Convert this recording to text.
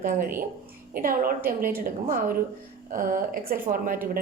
കഴിയും. ഈ download template എടുക്കുമ്പോൾ ആ ഒരു എക്സൽ ഫോർമാറ്റ് ഇവിടെ.